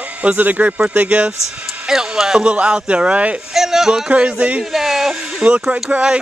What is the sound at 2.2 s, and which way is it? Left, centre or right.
Speech, centre.